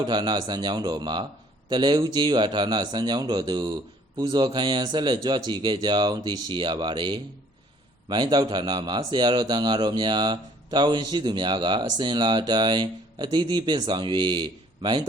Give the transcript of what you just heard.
ဌာနစံကျောင်းတော်မှာ တလဲဦးကျေးရွာဌာနစံကျောင်းတော်သို့ ပူဇော်ခံရန် ဆက်လက်ကြွချီခဲ့ကြောင်း သိရှိရပါတယ်။ မိုင်းသောက်ဌာနမှာ ဆရာတော်သံဃာတော်များ တာဝန်ရှိသူများက အစဉ်အလာအတိုင်း အသီးသီးပင့်ဆောင်၍ မိုင်း